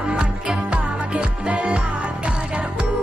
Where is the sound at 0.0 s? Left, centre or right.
Right.